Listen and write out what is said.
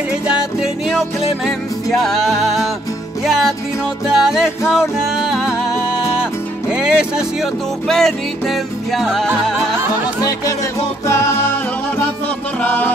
Ella ha tenido clemencia y a ti no te ha dejado nada. Esa ha sido tu penitencia. Como sé que te gustan los garbanzos torrados.